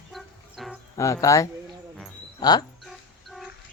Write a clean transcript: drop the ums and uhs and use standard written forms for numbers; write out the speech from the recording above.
हां, काय? हा.